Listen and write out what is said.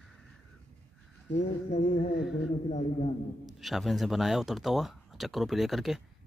शाफिन से बनाया उतरता हुआ चक्करों पे लेकर के।